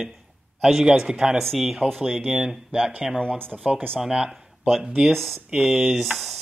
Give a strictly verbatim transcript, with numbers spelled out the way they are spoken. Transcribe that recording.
As you guys could kind of see, hopefully again, that camera wants to focus on that, but this is